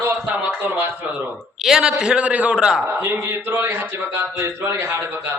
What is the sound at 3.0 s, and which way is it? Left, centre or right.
Speech, right.